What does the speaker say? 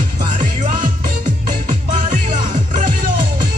Pa' arriba, pa' arriba, rápido.